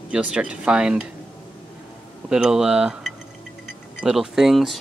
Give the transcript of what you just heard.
You'll start to find little things.